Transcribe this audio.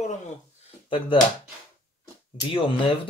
Тогда бьем на f2.